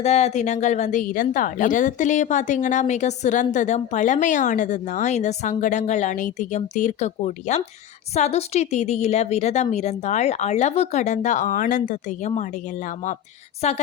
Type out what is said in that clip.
தினங்கள் வந்து இருந்தாலும் விரதத்திலேயே பார்த்தீங்கன்னா மிக சிறந்ததும் பழமையானதும் தான் இந்த சங்கடங்கள் அனைத்தையும் தீர்க்கக்கூடிய சதுஷ்டி திதியில விரதம் இருந்தால் அளவு கடந்த ஆனந்தத்தையும் அடையலாமா.